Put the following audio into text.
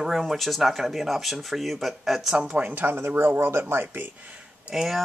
Room, which is not going to be an option for you, but at some point in time in the real world it might be. And